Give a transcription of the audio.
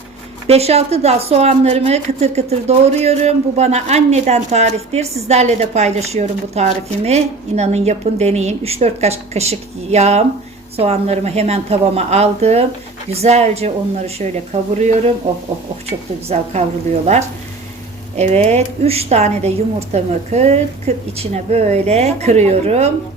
5-6 dal soğanlarımı kıtır kıtır doğruyorum. Bu bana anneden tariftir. Sizlerle de paylaşıyorum bu tarifimi. İnanın yapın, deneyin. 3-4 kaşık yağım. Soğanlarımı hemen tavama aldım. Güzelce onları şöyle kavuruyorum. Oh oh oh, çok da güzel kavruluyorlar. Evet, 3 tane de yumurtamı kıt kıt içine böyle kırıyorum.